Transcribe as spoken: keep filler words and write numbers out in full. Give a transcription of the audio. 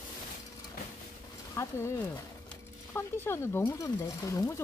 다들 컨디션은 너무 좋네. 너무 좋.